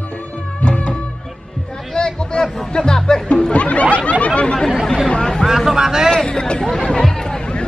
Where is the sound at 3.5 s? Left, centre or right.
Left.